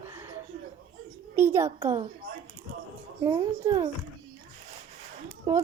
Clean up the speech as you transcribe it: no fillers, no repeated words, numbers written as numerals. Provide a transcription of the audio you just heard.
Bir dakika. Ne oldu?